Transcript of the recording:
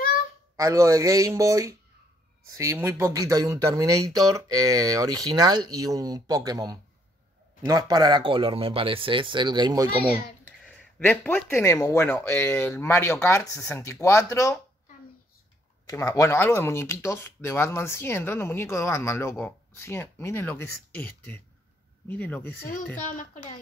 Algo de Game Boy. Sí, muy poquito. Hay un Terminator original y un Pokémon. No es para la Color, me parece. Es el Game Boy común. Después tenemos, bueno, el Mario Kart 64. ¿Qué más? Bueno, algo de muñequitos de Batman. Sí, entrando muñeco de Batman, loco. Sí, miren lo que es este. Miren lo que es este.